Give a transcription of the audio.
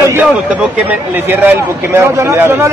¿Usted por qué le cierra el por qué me da la oportunidad?